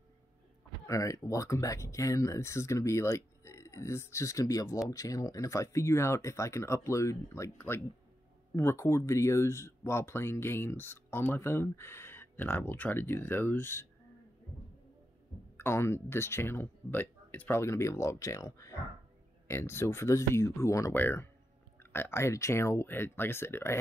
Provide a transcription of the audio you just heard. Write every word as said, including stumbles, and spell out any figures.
Alright, welcome back again. This is gonna be like, this is just gonna be a vlog channel, and if I figure out if I can upload, like, like, record videos while playing games on my phone, then I will try to do those on this channel, but it's probably gonna be a vlog channel. And so for those of you who aren't aware, I, I had a channel, like I said, I